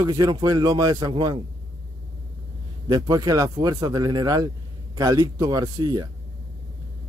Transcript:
Que hicieron fue en Loma de San Juan, después que las fuerzas del general Calixto García.